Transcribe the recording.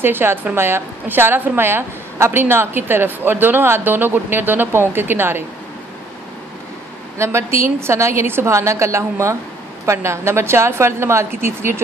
से इरशाद फरमाया, इशारा फरमाया अपनी नाक की तरफ, और दोनों हाथ, दोनों घुटने और दोनों पाँव के किनारे। नंबर 3, सना यानी सुबहाना कल्लाहुम्मा पढ़ना। नंबर 4, फ़र्ज़ नमाज की तीसरी और